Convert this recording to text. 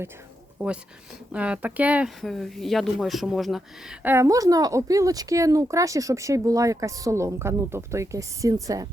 Ось таке, я думаю, що можна. Можна опілочки, ну краще, щоб ще й була якась соломка, ну тобто якесь сінце.